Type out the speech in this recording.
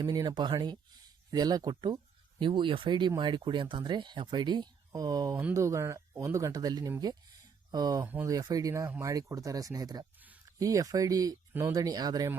ಜಮೀನಿನ ಪಹಣಿ ಇದೆಲ್ಲ ಕೊಟ್ಟು ನೀವು FID ಮಾಡಿಕೊಡಿ ಅಂತಂದರೆ FID 1 ಗಂಟೆದಲ್ಲಿ ನಿಮಗೆ ಒಂದು FIDನ ಮಾಡಿಕೊಡ್ತಾರೆ ಸ್ನೇಹಿತರೆ. ಈ FID ನೋಂದಣಿ ಆದರೆ.